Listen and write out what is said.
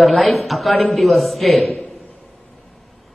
Life according to your scale.